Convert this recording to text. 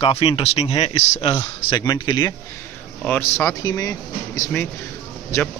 काफ़ी इंटरेस्टिंग है इस सेगमेंट के लिए। और साथ ही में इसमें जब